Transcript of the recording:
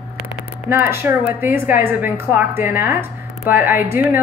Not sure what these guys have been clocked in at, but I do know